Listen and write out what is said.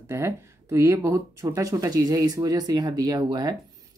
है। तो ये बहुत छोटा छोटा चीज़ है, इस वजह से यहाँ दिया हुआ है।